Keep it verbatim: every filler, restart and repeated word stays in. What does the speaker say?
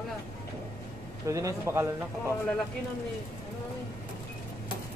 Pwede na yung sa bakalan na. Oo, lalaki na ni. Ano ni?